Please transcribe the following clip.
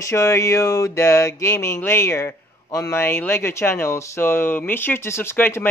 Show you the gaming layer on my LEGO channel, so make sure to subscribe to my